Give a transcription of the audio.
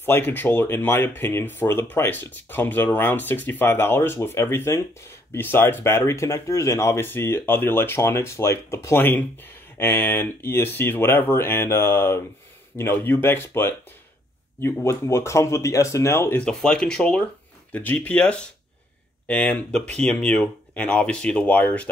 flight controller, in my opinion, for the price. It comes at around $65 with everything besides battery connectors and obviously other electronics like the plane and ESCs, whatever, and you know, UBECs. But what comes with the SNL is the flight controller, the GPS, and the PMU, and obviously the wires.